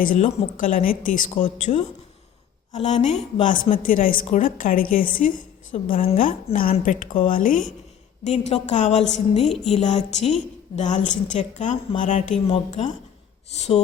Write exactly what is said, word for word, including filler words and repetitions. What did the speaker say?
సైజులో ముక్కలు అనేది తీసుకోవచ్చు. అలానే బాస్మతి రైస్ కూడా కడిగేసి శుభ్రంగా నానబెట్టుకోవాలి. దీంట్లో కావాల్సింది ఇలాచి, దాల్చిన చెక్క, మరాఠీ మొగ్గ, సో.